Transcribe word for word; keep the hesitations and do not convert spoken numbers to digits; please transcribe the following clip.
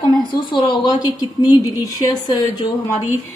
आपको महसूस हो रहा होगा कि कितनी डिलीशियस जो हमारी।